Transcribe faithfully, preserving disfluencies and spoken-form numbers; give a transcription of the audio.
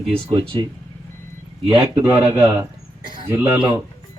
తీసుకొచ్చి ఈ యాక్ట్ ద్వారాగా జిల్లాలో.